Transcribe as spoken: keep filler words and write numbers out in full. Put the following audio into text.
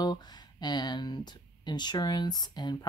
And insurance and